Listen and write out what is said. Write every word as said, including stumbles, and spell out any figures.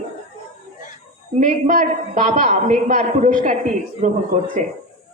মেঘমার বাবা মেঘমার পুরস্কারটি গ্রহণ করছে।